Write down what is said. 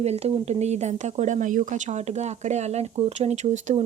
వెళ్తూ ఉంటుంది. ఇదంతా కూడా మయూక చాటుగా అక్కడే అలా కూర్చొని చూస్తూ.